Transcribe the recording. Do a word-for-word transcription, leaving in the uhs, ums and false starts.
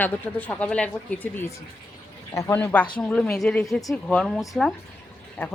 চাদরটা তো সকালবেলা একবার কেচে দিয়েছি, এখন ওই বাসনগুলো মেজে রেখেছি, ঘর মুছলাম। এখন।